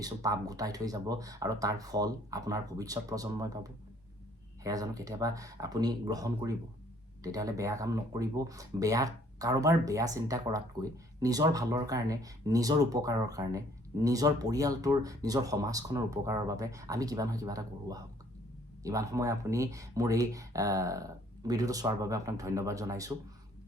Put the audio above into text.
কিছু পাপ গোটাই থৈ যাব আৰু তাৰ ফল আপোনাৰ ভৱিষ্যত প্ৰজন্মই পাব। সেয়া জানো কেতিয়াবা আপুনি গ্ৰহণ কৰিব? তেতিয়াহ'লে বেয়া কাম নকৰিব। কাৰোবাৰ বেয়া চিন্তা কৰাতকৈ নিজৰ ভালৰ কাৰণে, নিজৰ উপকাৰৰ কাৰণে, নিজৰ পৰিয়ালটোৰ, নিজৰ সমাজখনৰ উপকাৰৰ বাবে আমি কিবা নহয় কিবা এটা কৰোঁ আহক। ইমান সময় আপুনি মোৰ এই ভিডিঅ'টো চোৱাৰ বাবে আপোনাক ধন্যবাদ জনাইছোঁ।